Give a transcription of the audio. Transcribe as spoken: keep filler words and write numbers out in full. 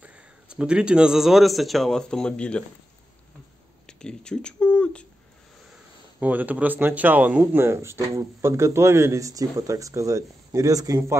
Смотрите на зазоры сначала автомобиля. Такие чуть-чуть. Вот, это просто начало нудное, чтобы вы подготовились, типа, так сказать. И резко инфаркт.